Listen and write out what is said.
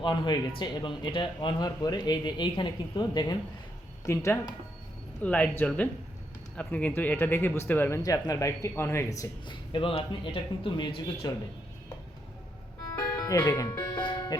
On হয়ে গেছে। এবং এটা অন হওয়ার পরে এই যে এইখানে কিন্তু দেখেন তিনটা লাইট জ্বলবে। আপনি কিন্তু এটা দেখে বুঝতে পারবেন যে আপনার বাইকটি অন হয়ে গেছে। এবং আপনি এটা কিন্তু মিউজিকও চলবে। এই দেখেন।